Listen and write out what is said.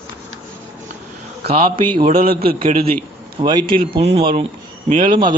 Coffee உடலுக்கு கெடுதி, வயிற்றில் புண் வரும். மேலும் அது.